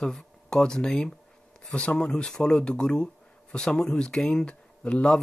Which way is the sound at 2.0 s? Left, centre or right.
Centre.